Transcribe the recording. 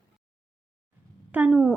తను.